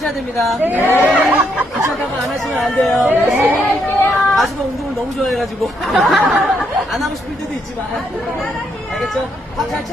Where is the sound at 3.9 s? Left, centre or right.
Left.